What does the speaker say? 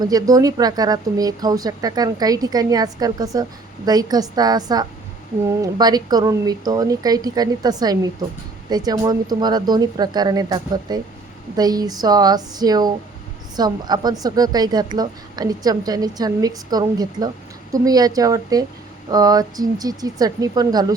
म्हणजे दोन्ही प्रकारात तुम्ही हे खाऊ शकता, कारण काही ठिकाणी आजकाल कसं दही खस्ता असा बारीक करून मिळतो आणि काही ठिकाणी तसाही मिळतो. त्याच्यामुळे मी तुम्हाला दोन्ही प्रकाराने दाखवते. दही, सॉस, शेव आपण सगळं काही घातलं आणि चमच्याने छान मिक्स करून घेतलं. तुम्ही याच्यावर ते चिंचेची चटणी पण घालू.